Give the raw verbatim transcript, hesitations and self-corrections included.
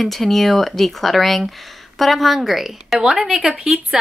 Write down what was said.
Continue decluttering, but I'm hungry. I wanna make a pizza.